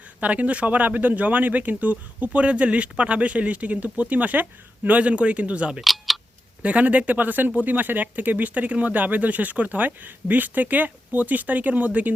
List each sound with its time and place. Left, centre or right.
0.2 s speech: right
5.8 s speech: centre
6.6 s speech: right